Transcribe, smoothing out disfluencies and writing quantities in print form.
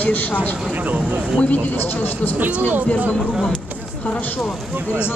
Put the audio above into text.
Шашки. Мы видели сейчас, что спортсмен первым рубом хорошо горизонтально.